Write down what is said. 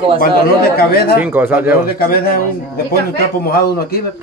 Para el dolor de cabeza, para el dolor de cabeza, se pone un trapo mojado uno aquí, ¿ve?